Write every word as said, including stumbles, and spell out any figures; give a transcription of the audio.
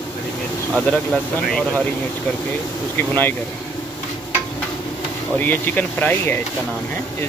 अदरक, लहसुन और हरी मिर्च करके उसकी भुनाई कर रहे हैं। और ये चिकन फ्राई है, इसका नाम है।